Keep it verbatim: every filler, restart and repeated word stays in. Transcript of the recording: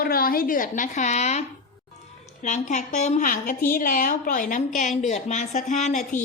รอให้เดือดนะคะ หลังจากเติมหางกะทิแล้วปล่อยน้ำแกงเดือดมาสักห้านาที